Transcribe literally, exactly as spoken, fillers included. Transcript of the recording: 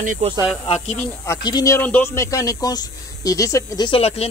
Aquí, aquí vinieron dos mecánicos y dice, dice la cliente.